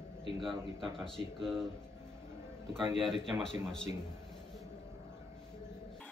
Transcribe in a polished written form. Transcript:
Tinggal kita kasih ke tukang jaritnya masing-masing.